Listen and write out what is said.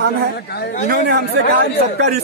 है। इन्होंने हमसे कहा सबका।